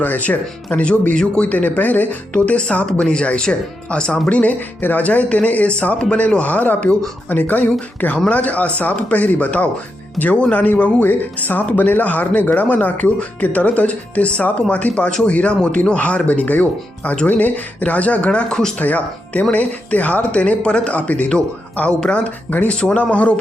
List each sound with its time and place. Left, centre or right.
0.0 s speech: left; by 18.7 s centre
18.8 s speech: left
22.4 s speech: left
22.7 s speech: left